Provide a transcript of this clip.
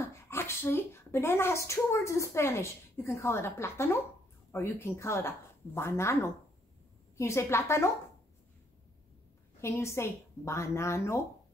Actually, banana has two words in Spanish. You can call it a plátano or you can call it a banano. Can you say plátano? Can you say banano?